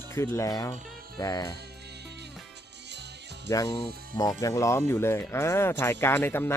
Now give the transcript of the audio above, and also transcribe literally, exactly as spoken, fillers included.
ขึ้นแล้ว แต่ ยังหมอกยังล้อมอยู่เลยอ่าถ่ายการในตำนาน